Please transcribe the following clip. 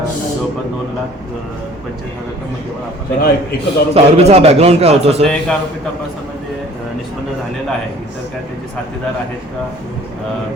जवळपास 2,45,000चा मुद्देमाल आपण सर, हा एकच आरोपी? सर, आरोपीचा बॅकग्राऊंड काय होतं सर? सध्या एक आरोपी तपासामध्ये निष्पन्न झालेला आहे. इतर काय त्याचे साथीदार आहेत का?